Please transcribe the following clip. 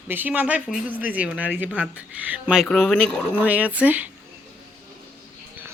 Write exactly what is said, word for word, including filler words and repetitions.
বেশি মাথায় ফুল গুজতে যেও না। আর এই যে ভাত মাইক্রো ওভেনে গরম হয়ে গেছে।